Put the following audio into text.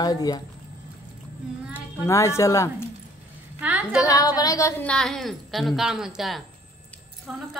दिया। नहीं चला। हाँ। देखा बनाएगा नहीं कोनो काम होता है। कोनो।